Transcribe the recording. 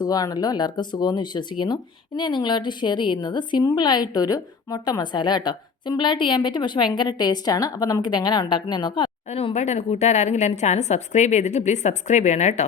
സുഖമാണല്ലോ? എല്ലാവർക്കും സുഖമെന്ന് വിശ്വസിക്കുന്നു. ഇനി ഞാൻ നിങ്ങളായിട്ട് ഷെയർ ചെയ്യുന്നത് സിമ്പിളായിട്ടൊരു മുട്ട മസാല കേട്ടോ. സിമ്പിളായിട്ട് ചെയ്യാൻ പറ്റും, പക്ഷേ ഭയങ്കര ടേസ്റ്റാണ്. അപ്പോൾ നമുക്കിതെങ്ങനെ ഉണ്ടാക്കുന്നതെന്ന് നോക്കാം. അതിന് മുമ്പായിട്ട് എന്റെ കൂട്ടുകാരാരെങ്കിലും എന്റെ ചാനൽ സബ്സ്ക്രൈബ് ചെയ്തിട്ട് പ്ലീസ് സബ്സ്ക്രൈബ് ചെയ്യണം കേട്ടോ.